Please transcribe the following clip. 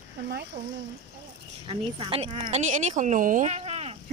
มันไม้ถุงหนึ่ง อันนี้ 35 อันนี้ของหนู 55